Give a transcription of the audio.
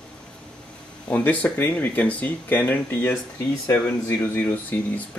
On this screen we can see Canon TS3700 series.